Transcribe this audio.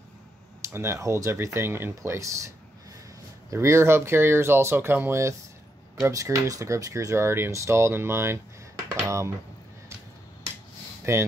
And that holds everything in place. The rear hub carriers also come with grub screws. The grub screws are already installed in mine. Pins.